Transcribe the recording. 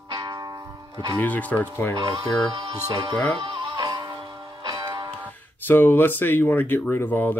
But the music starts playing right there, just like that. So let's say you want to get rid of all